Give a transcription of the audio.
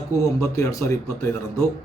9/2025ರಂದು.